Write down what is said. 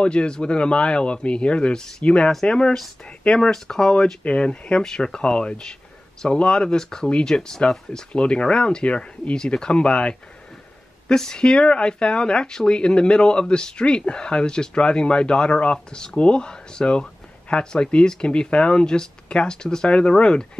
Colleges within a mile of me here. There's UMass Amherst, Amherst College, and Hampshire College. So a lot of this collegiate stuff is floating around here, easy to come by. This here I found actually in the middle of the street. I was just driving my daughter off to school, so hats like these can be found just cast to the side of the road.